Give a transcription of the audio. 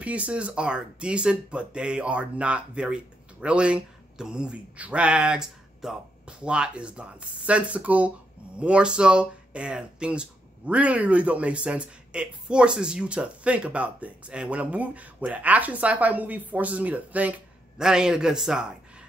Pieces are decent, but they are not very thrilling. The movie drags. The plot is nonsensical, more so, and things really, really don't make sense. It forces you to think about things. And when an action sci-fi movie forces me to think, that ain't a good sign.